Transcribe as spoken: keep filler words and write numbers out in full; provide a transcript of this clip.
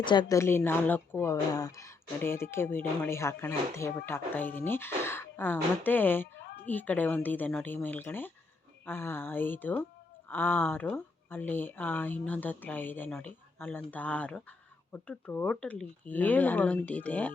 ಜಾಗದಲ್ಲಿ ನಾಲ್ಕು ನೋಡಿ, ಅದಕ್ಕೆ ವೀಡಿಯೋ ಮಾಡಿ ಹಾಕೋಣ ಅಂತ ಹೇಳ್ಬಿಟ್ಟು ಹಾಕ್ತಾಯಿದ್ದೀನಿ. ಮತ್ತು ಈ ಕಡೆ ಒಂದು ಇದೆ ನೋಡಿ ಮೇಲ್ಗಡೆ, ಐದು, ಆರು, ಅಲ್ಲಿ ಇನ್ನೊಂದು ಹತ್ರ ಇದೆ ನೋಡಿ, ಅಲ್ಲೊಂದು ಆರು, ಒಟ್ಟು ಟೋಟಲಿ ಏಳು ಅಲ್ಲೊಂದಿದೆ.